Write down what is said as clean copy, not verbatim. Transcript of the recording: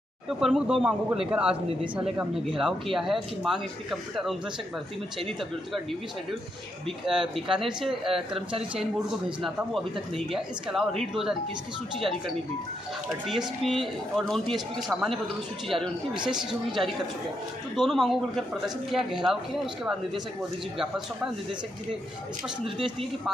तो प्रमुख दो मांगों को लेकर आज निदेशालय का हमने घेराव किया है कि मांग एक थी कंप्यूटर अनुदेशक भर्ती में चयनित अभ्यर्थियों का ड्यूटी शेड्यूल बीकानेर से कर्मचारी चयन बोर्ड को भेजना था, वो अभी तक नहीं गया। इसके अलावा रीट 2021 की सूची जारी करनी थी, टीएसपी और नॉन टीएसपी के सामान्य पदों की सूची जारी होनी थी, विशेष शिक्षकों की जारी कर चुके हैं। तो दोनों मांगों को लेकर प्रदर्शन किया, घेराव किया। उसके बाद निदेशक मोदी जी ज्ञापन सौंपा। निदेशक जी ने स्पष्ट निर्देश दिए कि